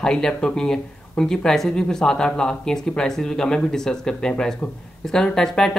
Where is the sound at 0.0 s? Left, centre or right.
Centre.